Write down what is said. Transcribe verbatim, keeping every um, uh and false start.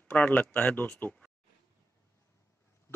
Plant लगता है दोस्तों।